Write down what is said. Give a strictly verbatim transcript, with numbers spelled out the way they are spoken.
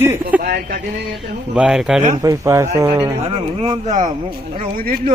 બહાર કાઢીને પછી પાછો. અને હું તો- હું- અને હું એટલો.